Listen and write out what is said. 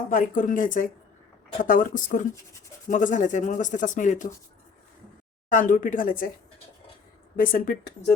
बारीक करून घ्यायचा आहे, हातावर कुस्करून मगच घालायचं आहे, मगच त्याचा स्मेल येतो. तांदूळ पीठ घालायचं आहे. बेसन पीठ जर.